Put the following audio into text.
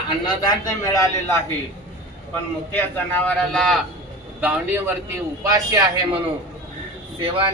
अन्नधान्य मिळालेलं आहे, पण मुख्य जनावराला दावणीवरती उपाशी आहे म्हणून सेवा.